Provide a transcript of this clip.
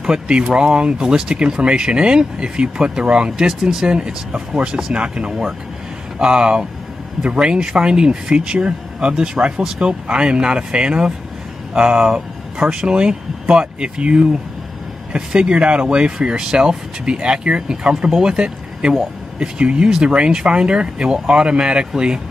Put the wrong ballistic information in, if you put the wrong distance in, it's of course it's not going to work. The range finding feature of this Riflescope, I am not a fan of personally, but if you have figured out a way for yourself to be accurate and comfortable with it, it will, if you use the rangefinder, it will automatically